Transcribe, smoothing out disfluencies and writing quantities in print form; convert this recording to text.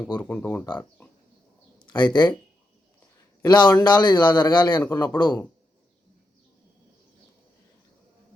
కోరుకుంటూ ఉంటారు. అయితే ఇలా ఉండాలి, ఇలా జరగాలి అనుకున్నప్పుడు.